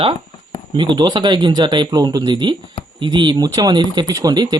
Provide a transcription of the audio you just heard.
మీకు దోసకాయ గింజ టైప్లో ఉంటుంది ఇది. ఇది ముత్యం అనేది తెప్పించుకోండి.